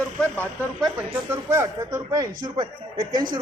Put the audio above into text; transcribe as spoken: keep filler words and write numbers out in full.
रुपये, बहात्तर रुपये, पंच्याहत्तर रुपये, अठ्ठ्याहत्तर रुपये, ऐंशी रुपये, एक्क्याऐंशी.